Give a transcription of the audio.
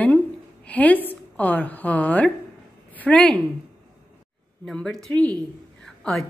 His or her friend. Number 3. A